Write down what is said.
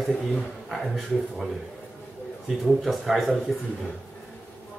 Ihm eine Schriftrolle. Sie trug das kaiserliche Siegel.